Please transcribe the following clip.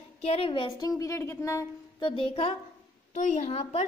कि अरे vesting period कितना है, तो देखा तो यहाँ पर।